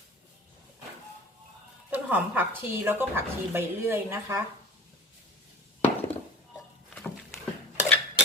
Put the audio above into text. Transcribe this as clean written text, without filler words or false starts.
ต้นหอมผักชีแล้วก็ผักชีใบเลื่อยนะคะ